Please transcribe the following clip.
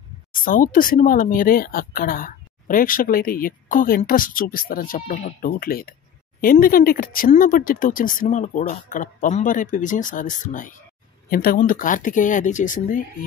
South సినిమాల మీదే అక్కడ ప్రేక్షకులు అయితే ఎక్కువగా ఇంట్రెస్ట్ చూపిస్తారని చెప్పడంలో డౌట్ లేదు. ఎందుకంటే ఇక్కడ చిన్న బడ్జెట్తో వచ్చిన సినిమాలు కూడా అక్కడ పంబరేపి విజయం సాధిస్తున్నాయి. ఇంతకుముందు కార్తికేయ అదే చేసింది.